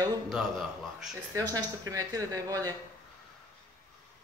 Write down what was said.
Da, lakše. Jeste još nešto primetili da je bolje?